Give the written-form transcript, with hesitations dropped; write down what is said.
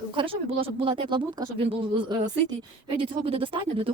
Хорошо би було, щоб була тепла будка, щоб він був ситий. Феді цього буде достатньо для того,